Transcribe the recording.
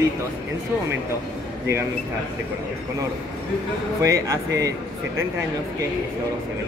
En su momento llegaron a estar decorados con oro. Fue hace 70 años que ese oro se